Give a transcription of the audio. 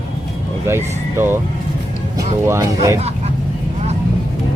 Oh guys, ito 200.